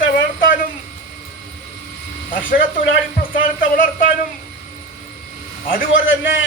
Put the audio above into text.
വളർത്താനും കർഷക തൊഴിലാളി പ്രസ്ഥാനത്തെ വളർത്താനും അതുപോലെ തന്നെ.